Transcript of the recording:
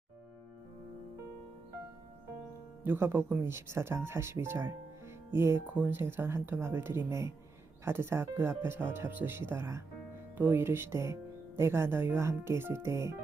누가복음 24장 42절. 이에 구운 생선 한 토막을 드리매 받으사 그 앞에서 잡수시더라. 또 이르시되 내가 너희와 함께 있을 때에.